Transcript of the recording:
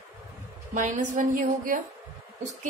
-1 ये हो गया। उसके।